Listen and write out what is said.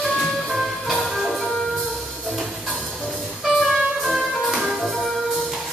(no speech)